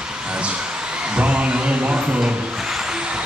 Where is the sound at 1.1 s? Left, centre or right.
Right.